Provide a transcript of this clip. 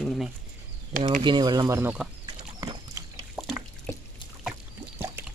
ഇങ്ങനെ നമുക്കിനി വെള്ളം പറഞ്ഞു നോക്കാം.